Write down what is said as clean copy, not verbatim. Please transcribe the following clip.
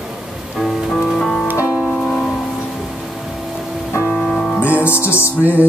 Mr. Smith.